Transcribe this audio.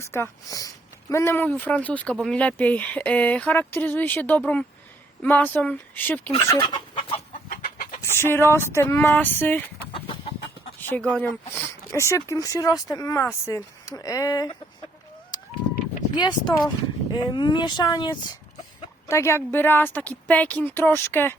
Będę mówił francuska, bo mi lepiej. Charakteryzuje się dobrą masą, szybkim przyrostem masy. Się gonią. Szybkim przyrostem masy. Jest to mieszaniec, tak jakby raz, taki Pekin troszkę.